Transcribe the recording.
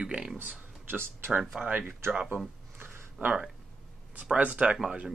Games. Just turn 5, you drop them. Alright. Surprise attack Majin.